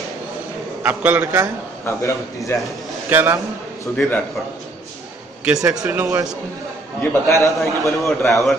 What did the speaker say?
आपका लड़का है? हाँ, मेरा भतीजा है। क्या नाम है? सुधीर राठौड़। कैसे एक्सीडेंट हुआ इसको? ये बता रहा था कि बोले वो ड्राइवर।